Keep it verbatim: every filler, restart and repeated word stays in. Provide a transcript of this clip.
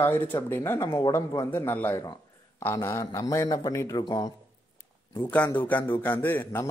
ஆயிடுச்சு அப்படின்னா நம்ம உடம்பு வந்து நல்லாயிரும். ஆனால் நம்ம என்ன பண்ணிட்டு இருக்கோம், உட்காந்து உட்காந்து உட்காந்து நம்ம.